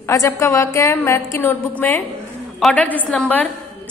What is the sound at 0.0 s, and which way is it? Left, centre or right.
A woman's voice, centre.